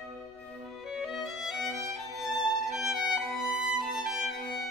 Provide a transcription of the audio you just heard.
(no speech)